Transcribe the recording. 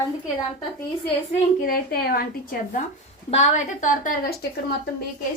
అందుకే ఇదంతా తీసేసి ఇంక ఇదైతే అంటించేద్దాం. బావ అయితే త్వర త్వరగా స్టిక్కర్ మొత్తం బీకేసి.